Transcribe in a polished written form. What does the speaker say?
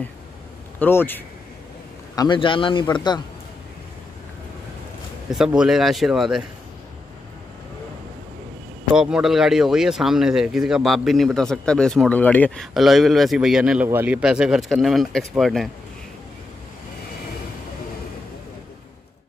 रोज, हमें जाना नहीं पड़ता। ये सब भोले का आशीर्वाद है। टॉप मॉडल गाड़ी हो गई है, सामने से किसी का बाप भी नहीं बता सकता बेस मॉडल गाड़ी है। अलॉय व्हील वैसी भैया ने लगवा ली है, पैसे खर्च करने में एक्सपर्ट हैं।